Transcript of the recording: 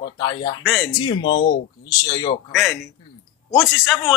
Tọkọtaya. Bẹ́ẹ̀ni. Tí ìmọ̀ wọn ò kì í ṣe ẹyọ kan. Bẹ́ẹ̀ni, ó ń ṣiṣẹ́ fún wọn.